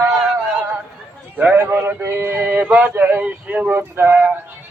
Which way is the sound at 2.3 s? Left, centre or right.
Right.